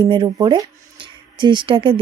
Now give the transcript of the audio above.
ডিমের উপরে চিজটাকে।